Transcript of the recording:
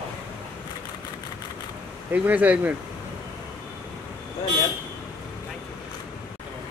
एक minute sir, एक minute.